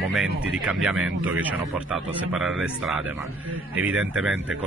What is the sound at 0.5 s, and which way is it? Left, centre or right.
Speech, centre.